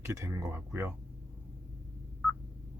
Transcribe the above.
되는 것 같고요.